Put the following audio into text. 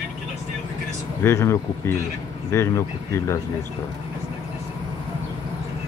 Veja meu cupilho. Veja meu cupilho das vistas.